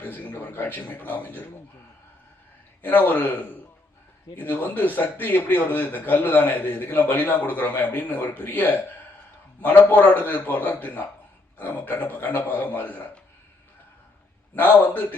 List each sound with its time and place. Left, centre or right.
0.0 s a man's voice: left
2.8 s a man's voice: left
14.5 s a man's voice: left